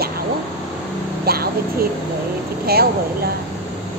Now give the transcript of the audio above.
Cháo với thịt heo với là.